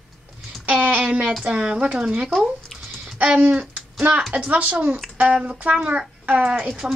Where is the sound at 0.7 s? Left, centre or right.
Right.